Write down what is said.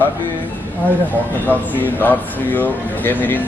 Tabii. Ayran. Portakal suyu, nar suyu, demirin.